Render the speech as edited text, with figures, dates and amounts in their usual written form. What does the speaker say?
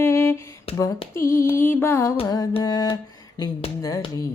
ಭಕ್ತಿ ಭಾವಗಳಿಂದಲೇ.